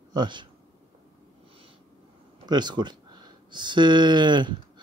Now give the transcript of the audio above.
Așa. Pe scurt. Se